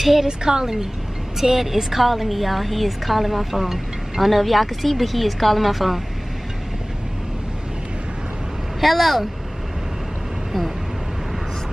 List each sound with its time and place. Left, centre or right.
0.0 s a woman's voice: centre
0.3 s a woman's voice: right
1.4 s a woman's voice: centre
8.8 s a woman's voice: centre